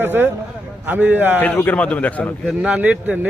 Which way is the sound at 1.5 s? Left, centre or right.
Left.